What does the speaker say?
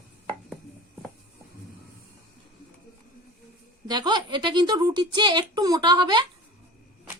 দেখো এটা কিন্তু রুটির চেয়ে একটু মোটা হবে।